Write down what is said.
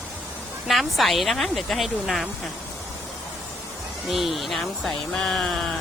น้ำใสนะคะ เดี๋ยวจะให้ดูน้ำค่ะ นี่น้ำใสมาก